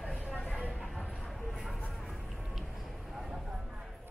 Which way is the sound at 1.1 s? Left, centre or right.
Centre.